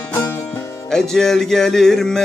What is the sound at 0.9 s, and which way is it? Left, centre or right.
Music, centre.